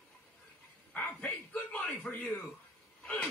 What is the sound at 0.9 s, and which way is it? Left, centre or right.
Bow-wow, centre.